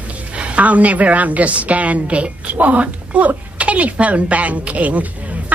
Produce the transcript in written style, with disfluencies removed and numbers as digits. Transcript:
I'll never understand it. What? Well, telephone banking.